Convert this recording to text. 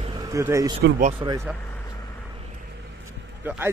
त्यो चाहिँ school bus रहेछ। त्यो।